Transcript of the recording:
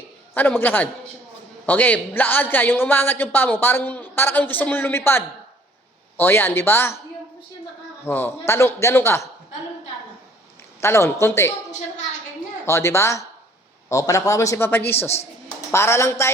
Ano, maglakad? Okay, lakad ka, yung umangat yung paa mo, parang kang gusto mong lumipad. O yan, di ba? Hindi po siya nakakaganyan. O, talon, ganun ka. Talon ka na. Talon, konti. Hindi po siya nakakaganyan. O, di ba? O, palakpakan mo si Papa Jesus. Para lang tayo.